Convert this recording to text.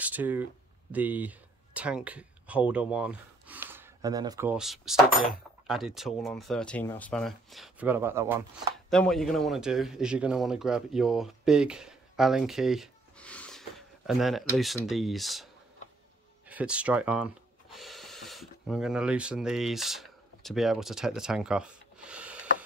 To the tank holder one, and then of course stick your added tool on, 13mm spanner, forgot about that one. Then what you're going to want to do is you're going to want to grab your big Allen key and then loosen these. If it's straight on, I'm going to loosen these to be able to take the tank off.